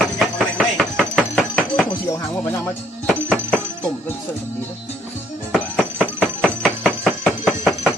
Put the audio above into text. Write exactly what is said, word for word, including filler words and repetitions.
แกะของไหนข้างใน โอ้ยผมเสียวหางว่าไปนั่งมา ต้มก็เสิร์ฟดีนะ บ่ว่า